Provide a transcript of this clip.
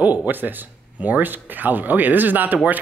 Oh, what's this? Morris Calvert. Okay, this is not the worst.